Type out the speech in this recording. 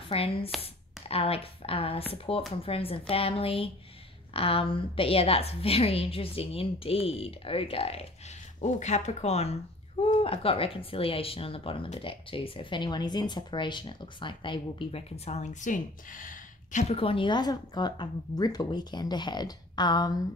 Friends, support from friends and family. But yeah, that's very interesting indeed. Okay. Oh, Capricorn. Ooh, I've got reconciliation on the bottom of the deck too. So if anyone is in separation, it looks like they will be reconciling soon. Capricorn, you guys have got a ripper weekend ahead.